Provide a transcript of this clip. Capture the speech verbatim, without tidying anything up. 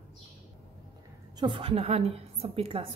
شوفوا هنا هاني صبيت la.